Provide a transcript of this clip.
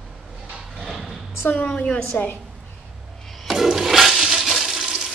Sunroll USA.